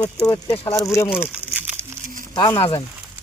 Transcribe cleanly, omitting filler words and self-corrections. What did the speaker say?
করতে করতে শালার বুড়ে মরুক, তাও না জানি।